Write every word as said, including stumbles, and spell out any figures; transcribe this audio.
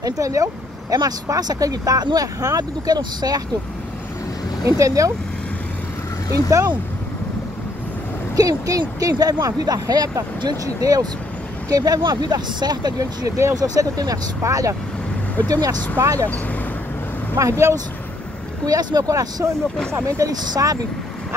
Entendeu? É mais fácil acreditar no errado do que no certo. Entendeu? Então, quem, quem, quem vive uma vida reta diante de Deus, quem vive uma vida certa diante de Deus, eu sei que eu tenho minhas falhas, eu tenho minhas falhas, mas Deus conhece meu coração e meu pensamento, Ele sabe.